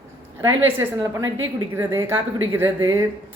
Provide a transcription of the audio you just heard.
Railway ஸ்டேஷனில் போனால் tea குடிக்கிறது, காஃபி குடிக்கிறது.